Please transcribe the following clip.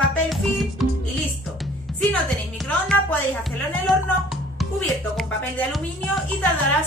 Papel film y listo. Si no tenéis microondas podéis hacerlo en el horno cubierto con papel de aluminio y tardará.